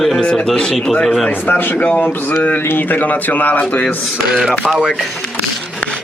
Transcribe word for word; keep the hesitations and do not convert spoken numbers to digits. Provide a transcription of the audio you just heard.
Dziękujemy serdecznie i To jest pozdrawiamy. najstarszy gołąb z linii tego Nacjonala, to jest e, Rafałek.